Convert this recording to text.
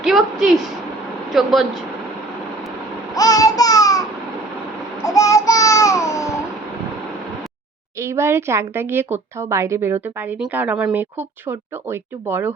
কি বকছিস? চোখ বোঝ। এইবারে চাকদা গিয়ে কোথাও বাইরে বেরোতে পারিনি, কারণ আমার মেয়ে খুব ছোট্ট, ও একটু বড়।